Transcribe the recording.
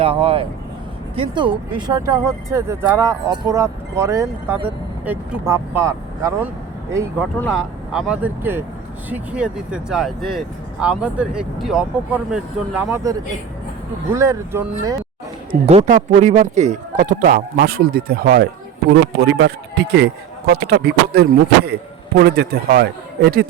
হয়। কিন্তু বিষয়টা হচ্ছে যে যারা অপরাধ করেন তাদের একটু ভাববার, কারণ এই ঘটনা আমাদেরকে শিখিয়ে দিতে চায় যে আমাদের একটি অপকর্মের জন্য, আমাদের একটু ভুলের জন্যে গোটা পরিবারকে কতটা মাসুল দিতে হয়, পুরো পরিবারটিকে কতটা বিপদের মুখে পড়ে যেতে হয়। এটি।